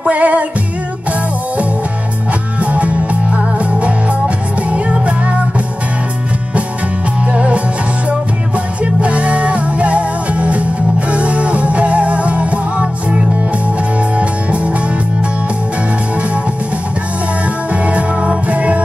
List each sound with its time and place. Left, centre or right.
0.0 s music: right
2.6 s music: right
4.6 s music: right
7.3 s music: right
8.8 s music: right
17.7 s music: right